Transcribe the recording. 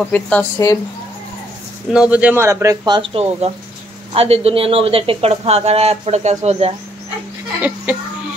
पपीता, सेब। 9 बजे हमारा ब्रेकफास्ट होगा। आधी दुनिया 9 बजे टिक्कड़ खा कर पड़ के सो जाए।